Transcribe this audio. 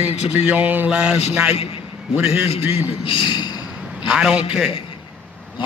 To be on last night with his demons. I don't care.